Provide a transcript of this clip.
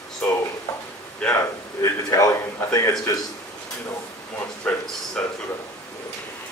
So, yeah, Italian. I think it's just, more sprezzatura.